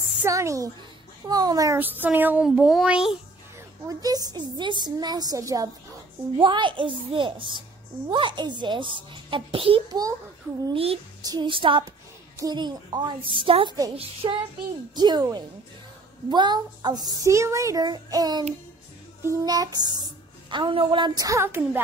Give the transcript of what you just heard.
Sunny. Hello there, Sunny old boy. Well, this is this message of why is this? What is this? And people who need to stop getting on stuff they shouldn't be doing. Well, I'll see you later in the next, I don't know what I'm talking about.